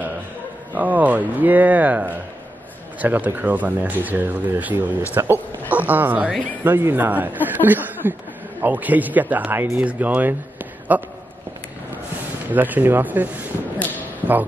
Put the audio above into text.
Oh yeah. Check out the curls on Nancy's hair. Look at her. She over here. Oh, uh-uh. Sorry. No, you're not. Okay, you got the high knees going. Oh. Is that your new outfit? No. Oh.